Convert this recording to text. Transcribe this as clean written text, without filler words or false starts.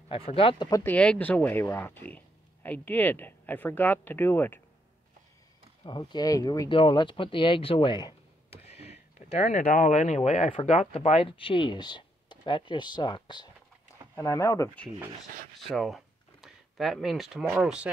I forgot to put the eggs away, Rocky. I did. I forgot to do it. Okay, here we go. Let's put the eggs away. But darn it all anyway, I forgot to buy the cheese. That just sucks. And I'm out of cheese. So that means tomorrow's